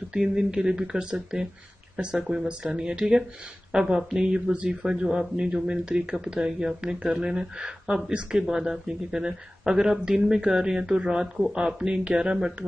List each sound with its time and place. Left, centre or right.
0.1 s speech: centre